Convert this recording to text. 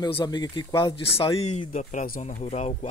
Meus amigos aqui quase de saída para a zona rural,